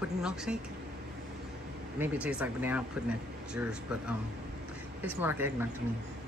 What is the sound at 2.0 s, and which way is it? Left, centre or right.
Speech, centre.